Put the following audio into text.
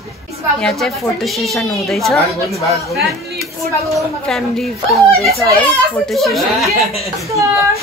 यहाँ चाहिँ photo session हुँदैछ, फ्यामिली फोटो हुँदैछ है, फोटो सेसन।